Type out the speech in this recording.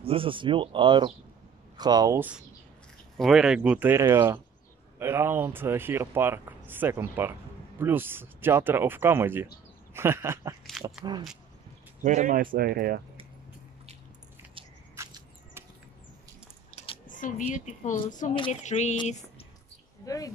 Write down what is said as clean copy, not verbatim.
This is will our house. Very good area around here park, second park, plus theater of comedy. Very nice area. So beautiful, so many trees. Very.